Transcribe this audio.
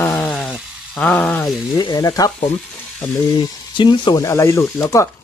อย่างนี้เองนะครับผมมีชิ้นส่วนอะไรหลุดแล้วก็